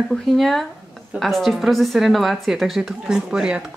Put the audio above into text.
Kuchyňa a ste v procese renovácie, takže je to úplne v poriadku.